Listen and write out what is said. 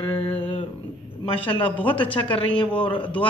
माशाल्लाह बहुत अच्छा कर रही हैं वो और दुआ।